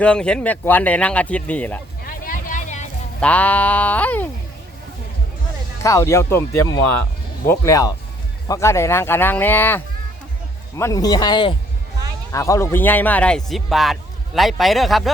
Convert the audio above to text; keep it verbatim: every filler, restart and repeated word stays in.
เครื่องเห็นแม่กวนได้นั่งอาทิตย์นี้ล่ะ ตาย ข้าวเดียวต้มเตรียมหม้อบกแล้วเพราะก็ได้นั่งกะนั่งแน่ มันมีให้ อ่าเขาลูกพี่ใหญ่มาได้สิบบาทไล่ไปเด้อครับเด้อ.